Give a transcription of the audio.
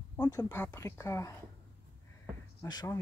Und für Paprika. Mal schauen,